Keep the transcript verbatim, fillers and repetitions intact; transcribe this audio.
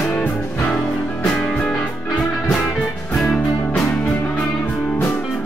(no speech)